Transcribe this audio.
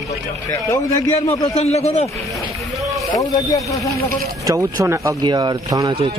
1411માં પ્રસન્ન લખો તો, 1411 પ્રસન્ન લખો તો. 1411 ધાણા છે.